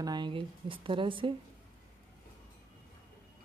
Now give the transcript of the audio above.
बनाएंगे इस तरह से।